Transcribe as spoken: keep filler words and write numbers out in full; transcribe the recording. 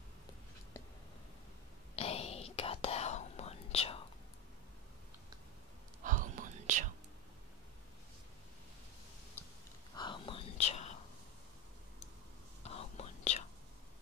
你覺得好滿足，好滿足，好滿足，好滿足。